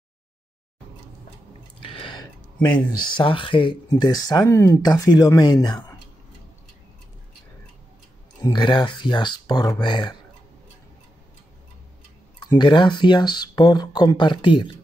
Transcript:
Mensaje de Santa Filomena. Gracias por ver. Gracias por compartir.